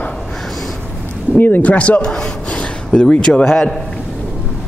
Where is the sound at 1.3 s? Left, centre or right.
Left.